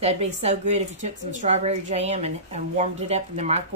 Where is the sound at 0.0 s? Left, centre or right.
Centre.